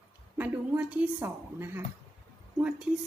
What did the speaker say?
มาดูงวดที่ 2 นะคะ งวดที่